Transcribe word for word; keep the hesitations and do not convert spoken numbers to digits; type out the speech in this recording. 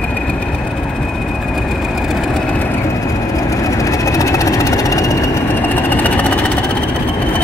(no speech)